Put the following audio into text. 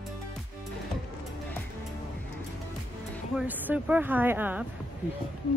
We're super high up.